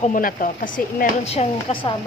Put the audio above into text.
Ko muna to kasi meron siyang kasama.